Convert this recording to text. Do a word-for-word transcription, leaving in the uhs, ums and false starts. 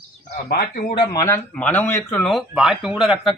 వాటిని కూడా మన మనం ఎట్లునో వాటిని కూడా అట్లా.